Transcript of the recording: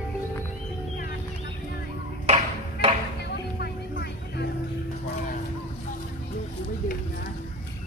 ลูกกูไม่ดึงนะ